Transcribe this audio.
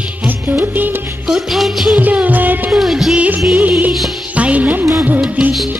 এতদিন কোথায় ছিল এত যে বিষ, পাইলাম না হদিশ।